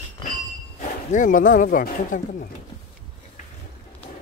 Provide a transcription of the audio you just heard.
이게 뭐 나눠도 괜찮겠나.